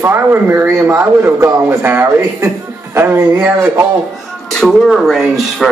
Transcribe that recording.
If I were Miriam, I would have gone with Harry. I mean, he had a whole tour arranged for